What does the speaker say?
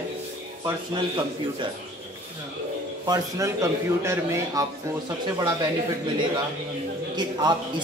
Personal computer. Personal computer में आपको सबसे बड़ा बेनिफिट मिलेगा कि आप।